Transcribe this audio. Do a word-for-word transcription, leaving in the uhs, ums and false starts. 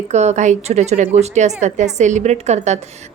काही छोट्या छोट्या गोष्टी असतात त्या सेलिब्रेट करतात.